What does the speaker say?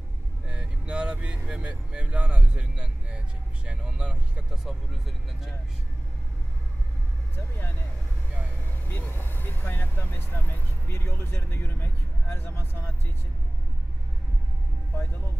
İbn Arabi ve Mevlana üzerinden çekmiş. Yani onların hakikat tasavvuru üzerinden çekmiş. Tabii yani bir kaynaktan beslenmek, bir yol üzerinde yürümek her zaman sanatçı için faydalı olur.